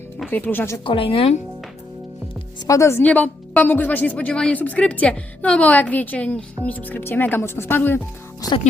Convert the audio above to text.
Okej, pluszaczek kolejny. Spada z nieba. Mogę spaść niespodziewanie subskrypcje. No bo jak wiecie, mi subskrypcje mega mocno spadły. Ostatnio.